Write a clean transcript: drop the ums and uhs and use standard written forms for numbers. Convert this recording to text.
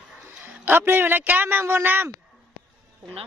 Ốp đi mà lấy cá mang vô Nam. Cùng nó.